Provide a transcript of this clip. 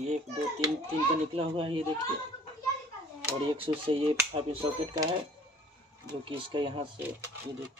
1 2 3 3 का निकला हुआ है, ये देखिए। और एक स्विच से ये 5 इंच सॉकेट का है, जो कि इसका यहाँ से ये देखिए।